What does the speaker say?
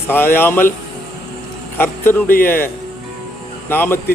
சாயாமல் கர்த்தருடைய நாமத்தின்.